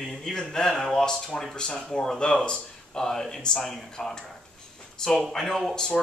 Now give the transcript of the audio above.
And even then I lost 20% more of those in signing a contract. So I know sort